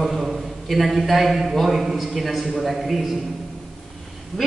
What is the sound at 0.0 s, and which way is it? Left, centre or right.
A man's voice, centre.